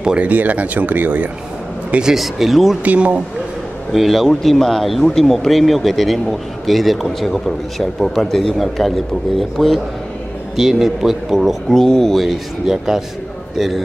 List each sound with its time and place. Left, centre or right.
0.2 s speech: right
2.1 s speech: centre
2.8 s speech: right
3.9 s speech: centre
11.7 s speech: centre